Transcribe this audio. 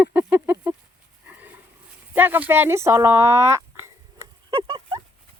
เจ้ากาแฟนี่สอลอ